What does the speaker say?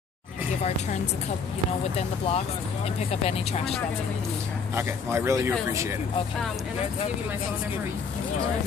Give our turns a couple, you know, within the blocks and pick up any trash that's in it. Okay, well, I really do appreciate it. Okay. And I can give you my phone number. You can give me yours.